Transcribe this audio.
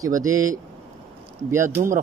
کې به دی بیا دومره.